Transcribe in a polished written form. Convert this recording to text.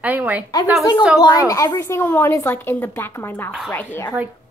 Anyway, that was so gross. Every single one is like in the back of my mouth right here. Like.